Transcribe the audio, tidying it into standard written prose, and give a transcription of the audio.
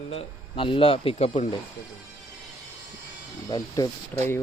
നല്ല പിക്കപ്പ് ഉണ്ട്. Belt drive.